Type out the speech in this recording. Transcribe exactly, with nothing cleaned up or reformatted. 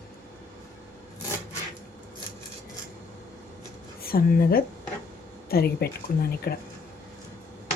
సన్నగా తరిగి పెట్టుకున్నాను ఇక్కడ.